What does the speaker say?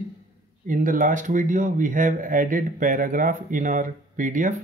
In the last video we have added paragraph in our PDF.